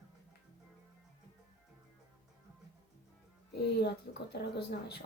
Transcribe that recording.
Chwila, tylko teraz go znaleźć.